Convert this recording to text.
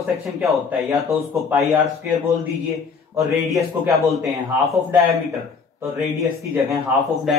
Section क्या होता है, या तो उसको पाई आर स्क्वायर बोल दीजिए, और रेडियस को क्या बोलते हैं, half of diameter, तो रेडियस की जगह हाफ ऑफ।